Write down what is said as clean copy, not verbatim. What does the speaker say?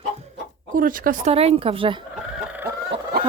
Курочка старенька вже.